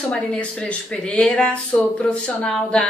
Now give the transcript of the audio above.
Sou Marinês Freixo Pereira, sou profissional da